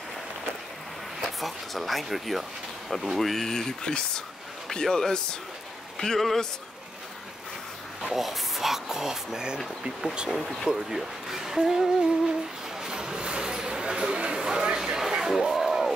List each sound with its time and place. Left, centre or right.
1.4 s speech: centre
8.1 s speech: centre
10.3 s speech: centre
12.8 s a sound: centre